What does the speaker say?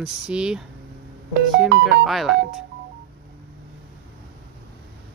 See Singer Island.